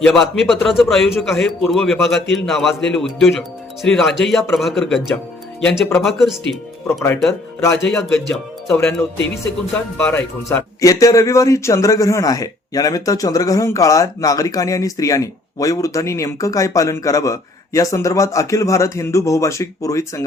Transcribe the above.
या बातमीपत्राचं प्रायोजक आहे पूर्व विभागातील नावाजलेले उद्योजक श्री राजय्या प्रभाकर गज्जम यांचे प्रभाकर स्टील, प्रोप्रायटर राजय्या गज्जम, 9423591259. येत्या रविवारी चंद्रग्रहण आहे. यानिमित्त चंद्रग्रहण काळात नागरिकांनी आणि स्त्रियांनी, वयोवृद्धांनी नेमकं काय पालन करावं, या संदर्भात अखिल भारत हिंदू बहुभाषिक पुरोहित संघ.